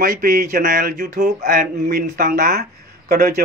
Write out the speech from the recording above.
មីពី Channel YouTube Admin Standard ក៏ដូចជា។